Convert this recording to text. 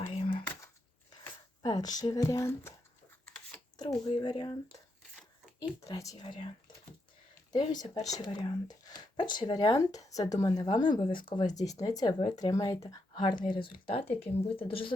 Перший варіант, другий варіант і третій варіант. Дивимося перший варіант. Перший варіант, задумане вами, обов'язково здійсниться, ви отримаєте гарний результат, яким будете дуже